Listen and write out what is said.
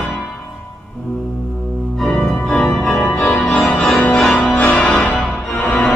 (no speech)